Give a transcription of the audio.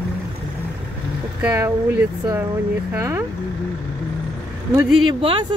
Какая улица у них, а? Но дерибаса.